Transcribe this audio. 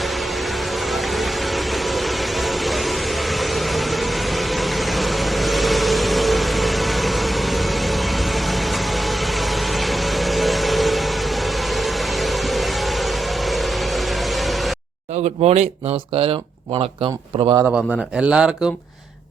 Hello, good morning, നമസ്കാരം, വണക്കം, പ്രഭാത വന്ദനം എല്ലാവർക്കും.